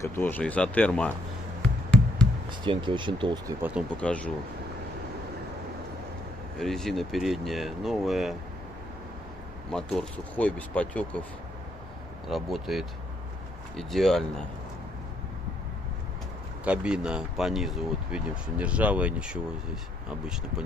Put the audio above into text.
Тоже изотерма. Стенки очень толстые, потом покажу. Резина передняя новая. Мотор сухой, без потеков. Работает идеально. Кабина по низу, вот видим, что не ржавая, ничего здесь. Обычно по